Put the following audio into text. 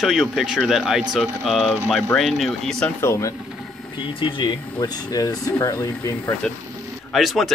Show you a picture that I took of my brand new eSun filament, PETG, which is currently being printed. I just went to